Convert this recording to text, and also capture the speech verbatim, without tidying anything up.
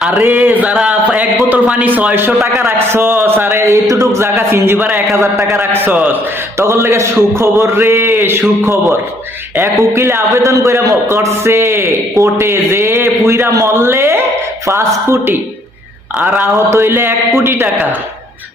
আরে যারা এক বোতল পানি ছয়শো টাকা রাখছস, আরে এতটুক জায়গা সিনজি ভাড়া এক হাজার টাকা রাখছস, তখন লেগে সুখবর রে সুখবর। এক উকিলে আবেদন করে করছে কোর্টে যে পুইরা মরলে পাঁচ কোটি আর আহত হইলে এক কোটি টাকা।